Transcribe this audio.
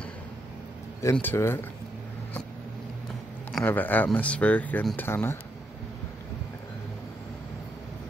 Into it, I have an atmospheric antenna.